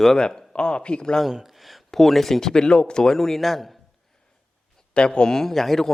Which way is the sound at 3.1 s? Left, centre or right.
Centre.